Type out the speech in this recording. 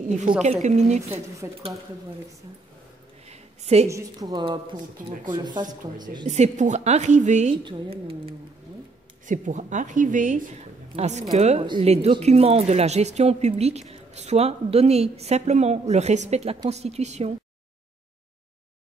Il faut quelques minutes. Vous faites quoi après vous avec ça? C'est juste pour qu'on le fasse, quoi. C'est pour arriver. Citoyenne, oui. C'est pour arriver à ce que les documents de la gestion publique soient donnés, simplement le respect de la Constitution.